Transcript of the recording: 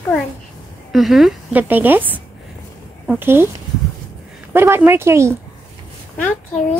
One. Mm-hmm. The biggest. Okay. What about Mercury? Mercury.